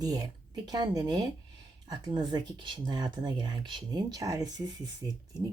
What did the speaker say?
Diye ve kendini aklınızdaki kişinin, hayatına giren kişinin çaresiz hissettiğini.